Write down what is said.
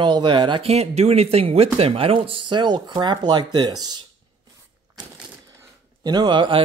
All that. I can't do anything with them. I don't sell crap like this. You know,